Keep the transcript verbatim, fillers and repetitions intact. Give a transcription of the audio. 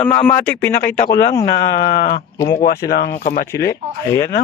Mga kamatik, pinakita ko lang na kumukuha silang kamatsili. Ayan na.